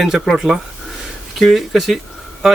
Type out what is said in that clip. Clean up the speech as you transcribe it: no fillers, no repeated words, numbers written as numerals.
यांच्या प्लॉटला केळी कशी?